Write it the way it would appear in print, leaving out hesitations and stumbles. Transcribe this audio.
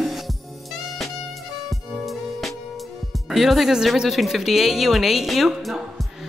You don't think there's a difference between 58U and 8U? No.